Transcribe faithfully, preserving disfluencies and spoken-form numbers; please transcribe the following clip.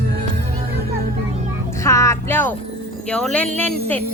ขาดแล้ว เดี๋ยวเล่นเล่นเสร็จ